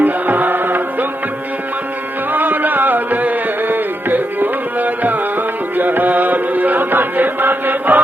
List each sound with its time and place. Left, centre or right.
0.0 s music: right
2.3 s music: right